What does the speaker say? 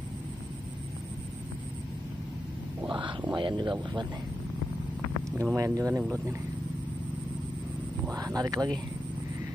Wah, lumayan juga buat nih. Ini lumayan juga nih belutnya nih. Wah, narik lagi.